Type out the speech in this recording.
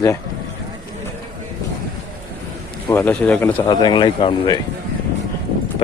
വല ശരിയാക്കേണ്ട സാധനങ്ങളായി കാണുന്നത്.